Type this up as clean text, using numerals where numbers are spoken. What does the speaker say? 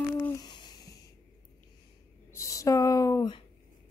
So.